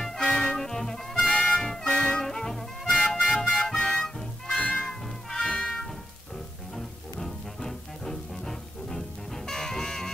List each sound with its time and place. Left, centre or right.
0.2 s music: centre
4.6 s music: left
4.8 s music: centre
7.2 s music: centre